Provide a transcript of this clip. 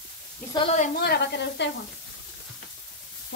Y solo de mora va a querer usted, Juan.